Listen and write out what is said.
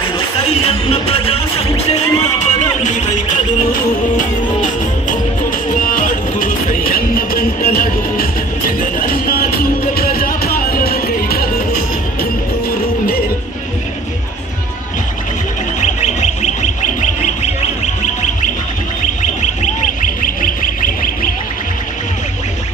సయ్యన్న ప్రజా సంక్షేమ పదం నీవై కదులు. ఒక్కొక్క అడుగులు సయ్యన్న వెంట నడువు, జగనన్న చూప ప్రజాపాలనకై కదులు. గుంటూరు నేల.